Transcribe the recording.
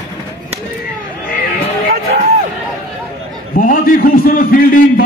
बहुत ही खूबसूरत फील्डिंग।